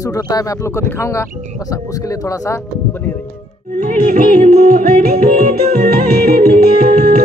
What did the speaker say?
Shoot होता है, मैं आप लोग को दिखाऊंगा, बस आप उसके लिए थोड़ा सा बने रहिए।